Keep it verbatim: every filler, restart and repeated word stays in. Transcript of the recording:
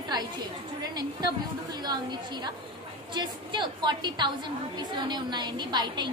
Try చేయొచ్చు. చూడండి ఎంత బ్యూటిఫుల్గా ఉంది చీర. Just forty thousand రూపీస్లోనే ఉన్నాయండి బయట.